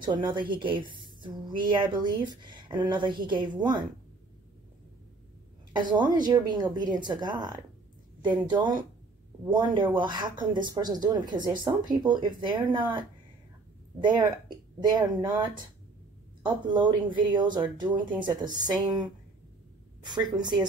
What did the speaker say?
To another he gave 3, I believe, and another he gave 1. As long as you're being obedient to God, then don't wonder, well, how come this person's doing it? Because there's some people, if they're not uploading videos or doing things at the same frequency as